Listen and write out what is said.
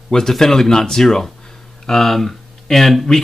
was definitively not zero. And we